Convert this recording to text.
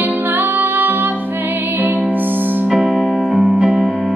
In my veins.